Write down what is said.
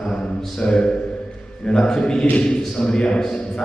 So, you know, that could be you for somebody else. In fact,